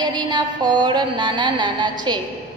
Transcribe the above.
નાળિયેરીના ફળ નાના નાના છે.